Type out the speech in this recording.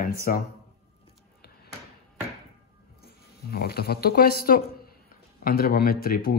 Una volta fatto questo, andremo a mettere i punti.